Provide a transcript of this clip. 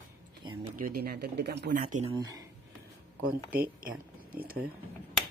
Yan, medyo dinadagdagan po natin ng konti. Yan, ito.